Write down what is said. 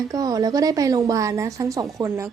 ก็แล้วก็ได้ไปโรงพยาบาลนะทั้งสองคนนะ